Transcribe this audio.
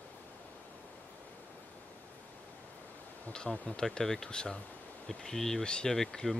Entrer en contact avec tout ça. Et puis aussi avec le